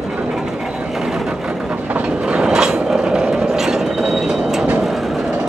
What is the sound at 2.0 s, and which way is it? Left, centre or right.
Train, right.